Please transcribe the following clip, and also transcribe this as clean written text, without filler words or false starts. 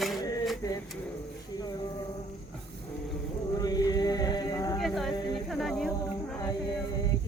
흙에서 왔으니 편안히 흙으로 돌아가세요.